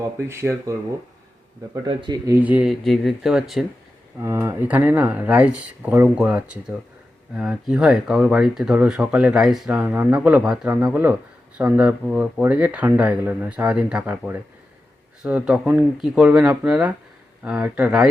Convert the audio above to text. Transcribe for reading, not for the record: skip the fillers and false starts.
Topic share করব। ব্যাপারটা হচ্ছে এই যে যে দেখতে পাচ্ছেন, এখানে না রাইস গরম করা হচ্ছে। তো কী হয়, কারোর বাড়িতে ধরো সকালে রাইস রান্না করলো, ভাত রান্না করলো, সন্ধ্যার পরে গিয়ে ঠান্ডা হয়ে গেলো না সারাদিন থাকার পরে। সো তখন কি করবেন আপনারা, একটা রাইস।